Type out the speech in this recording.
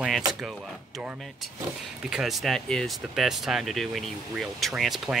Plants go dormant, because that is the best time to do any real transplant.